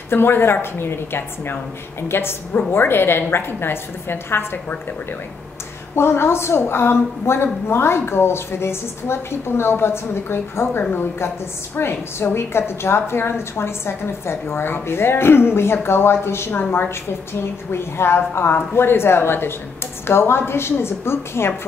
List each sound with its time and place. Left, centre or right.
0.1 s a woman's voice: left
5.9 s a woman's voice: left